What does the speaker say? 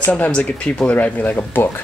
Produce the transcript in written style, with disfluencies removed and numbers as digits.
Sometimes I get people that write me like a book.